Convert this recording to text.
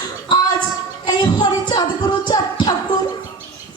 আজ এই হরিচাঁদ গুরুচাঁদ ঠাকুর।